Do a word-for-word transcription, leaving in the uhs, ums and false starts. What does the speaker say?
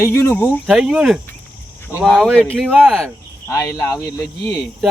થઈ ગયું ને ઊભું? થઈ ગયું ને, હવે આવે એટલી વાર. હા, એટલે આવી એટલે જઈએ.